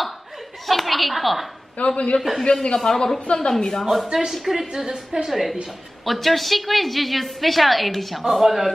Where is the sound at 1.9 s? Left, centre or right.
Left.